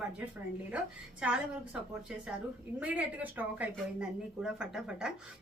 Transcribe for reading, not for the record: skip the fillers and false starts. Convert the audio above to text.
Budget ఫ్రెండ్లీలో చాలా వరకు support చేశారు. ఇమ్మీడియట్ గా స్టాక్ అయిపోయింది అన్ని కూడా ఫటాఫటా.